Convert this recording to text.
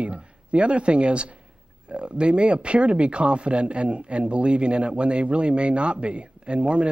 The other thing is, they may appear to be confident and believing in it when they really may not be. And Mormonism.